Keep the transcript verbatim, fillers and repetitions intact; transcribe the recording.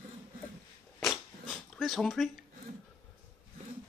Where's Humphrey?